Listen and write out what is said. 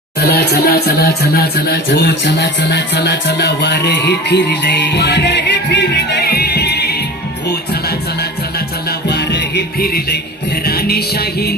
चला चला चला चला चला, हो चला चला चला चला, वार हे फिरले, वार हे फिरले. हो चला चला चला चला, वार हे फिरले, घराणे शाही.